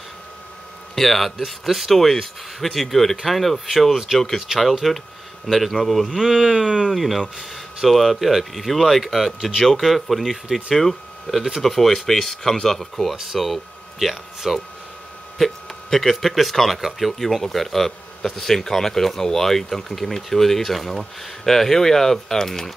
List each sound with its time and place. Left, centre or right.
0.9 s speech: centre
3.9 s speech: centre
6.3 s speech: centre
6.8 s speech: centre
15.3 s speech: centre